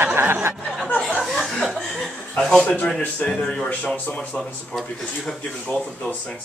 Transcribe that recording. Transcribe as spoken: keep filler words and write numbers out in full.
I hope that during your stay there you are shown so much love and support because you have given both of those things.